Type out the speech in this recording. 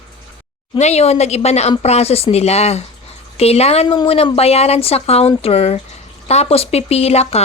Ngayon, nag-iba na ang process nila. Kailangan mo munang bayaran sa counter, tapos pipila ka.